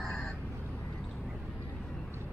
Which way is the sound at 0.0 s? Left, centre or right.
Centre.